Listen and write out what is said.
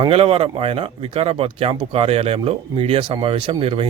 మంగళవారం ఆయన వికారాబాద్ క్యాంపు కార్యాలయంలో మీడియా సమావేశం నిర్వహించారు.